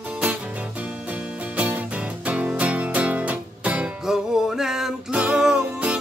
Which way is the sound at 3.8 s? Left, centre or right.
Centre.